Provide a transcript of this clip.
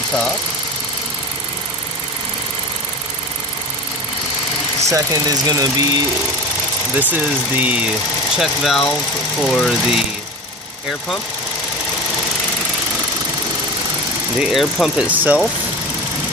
Top. Second is going to be, this is the check valve for the air pump. The air pump itself.